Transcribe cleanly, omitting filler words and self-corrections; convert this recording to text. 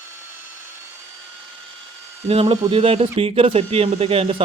ഇനി നമ്മൾ പുതിയതായിട്ട് സ്പീക്കർ സെറ്റ് ചെയ്യുമ്പോഴത്തേക്ക് അതിന്റെ